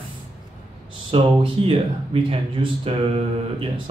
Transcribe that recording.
So here we can use the,